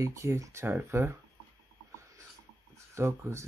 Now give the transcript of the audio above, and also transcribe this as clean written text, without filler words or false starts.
2 çarpı 9.